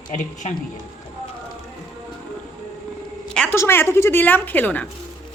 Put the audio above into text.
Addiction হয়ে যাবে। এত সময় এত কিছু দিলাম, খেলো না।